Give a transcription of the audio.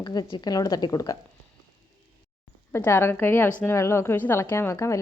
നമുക്ക് ചിക്കനിലോട്ട് തട്ടി കൊടുക്കാം. അപ്പോൾ ജാറൊക്കെ കഴുകി ആവശ്യത്തിന് വെള്ളമൊക്കെ ഒഴിച്ച് തിളയ്ക്കാൻ വെക്കാം. വലിയ.